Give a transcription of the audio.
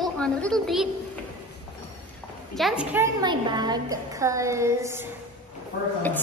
On a little date. Jan's carrying my bag because it's